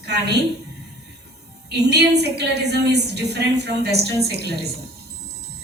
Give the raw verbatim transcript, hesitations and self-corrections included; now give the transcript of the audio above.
కానీ Indian secularism is different from Western secularism.